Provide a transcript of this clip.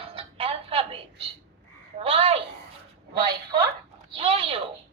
Alphabet. Y. Y for yo-yo.